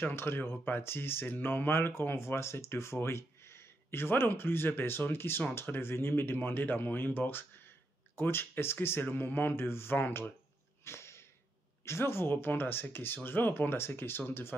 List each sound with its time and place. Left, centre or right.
0.0 s speech: left
10.8 s a sound: left
11.8 s speech: left